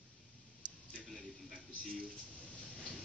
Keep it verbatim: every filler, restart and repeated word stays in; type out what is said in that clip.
Definitely come back to see you.